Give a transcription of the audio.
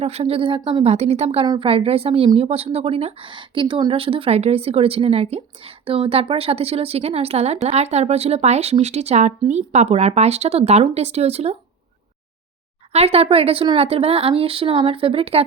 Option যদি থাকতো আমি ভাতই নিতাম, কারণ ফ্রাইড রাইস আমি এমনিও পছন্দ করি না, কিন্তু ওনারা শুধু ফ্রাইড রাইসই করেছিলেন আর কি। তো তারপরে সাথে ছিল চিকেন আর স্যালাড, আর তারপর ছিল পায়েস, মিষ্টি, চাটনি, পাঁপড়। আর পায়েসটা তো দারুণ টেস্টি হয়েছিল। আর তারপর এটা ছিল রাতের বেলা, আমি এসেছিলাম আমার ফেভারিট।